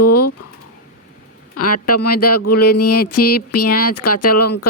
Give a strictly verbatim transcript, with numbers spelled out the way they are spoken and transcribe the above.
আটা ময়দা গুলে নিয়েছি, পেঁয়াজ, কাঁচা লঙ্কা।